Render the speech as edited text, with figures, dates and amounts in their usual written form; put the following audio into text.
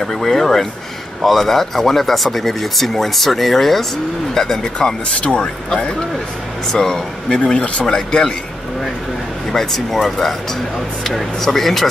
Everywhere and all of that. I wonder if that's something maybe you'd see more in certain areas that then become the story, right? Of course. So maybe when you go to somewhere like Delhi, you might see more of that. On the outskirts. So it'll be interesting.